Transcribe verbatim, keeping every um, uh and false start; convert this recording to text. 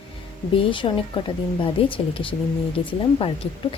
বেশ অনেক কটা দিন বাদে ছেলেকে সেদিন নিয়ে গেছিলাম পার্কে একটু।